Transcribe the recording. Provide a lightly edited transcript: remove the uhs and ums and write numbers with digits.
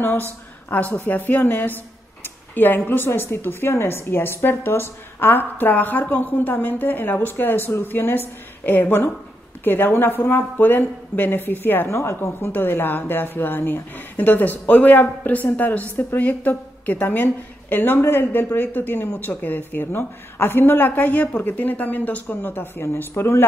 A asociaciones y a incluso a instituciones y a expertos a trabajar conjuntamente en la búsqueda de soluciones bueno, que de alguna forma pueden beneficiar, ¿no?, al conjunto de la ciudadanía. Entonces, hoy voy a presentaros este proyecto que también el nombre del proyecto tiene mucho que decir, ¿no? Haciendo la calle, porque tiene también dos connotaciones. Por un lado,